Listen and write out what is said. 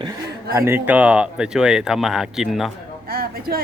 อันนี้ก็ไปช่วยทำมาหากินเนาะ ไปช่วย